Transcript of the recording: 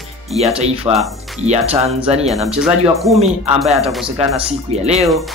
ya taifa ya Tanzania. Na mchezaji wa 10 ambaye atakosekana siku ya leo.